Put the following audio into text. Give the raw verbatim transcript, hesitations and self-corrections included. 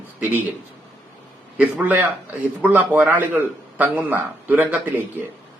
സ്ഥിരീകരിച്ചു. Hezbollah Hezbollah പോരാളികൾ തങ്ങുന്ന തുരങ്കത്തിലേക്ക്.